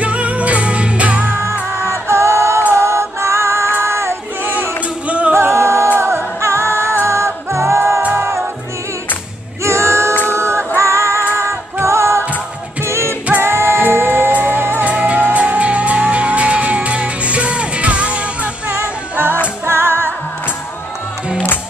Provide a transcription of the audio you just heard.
God Almighty, Lord of mercy, you have called me friend. I am a friend of God.